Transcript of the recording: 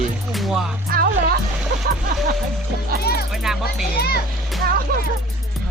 กลัว เอาเหรอ ว่ายน้ำบ่เป็น เอา